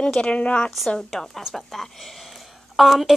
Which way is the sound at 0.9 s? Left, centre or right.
Centre.